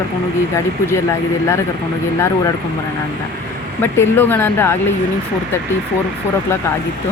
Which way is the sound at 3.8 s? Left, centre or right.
Centre.